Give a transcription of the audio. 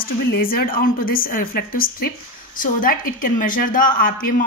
To be lasered onto this reflective strip so that it can measure the RPM